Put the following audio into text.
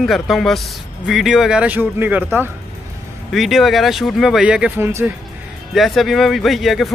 करता हूँ बस, वीडियो वगैरह शूट नहीं करता। वीडियो वगैरह शूट मैं भैया के फ़ोन से, जैसे अभी मैं भैया के फ़ोन।